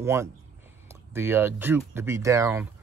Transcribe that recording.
Want the jute to be down.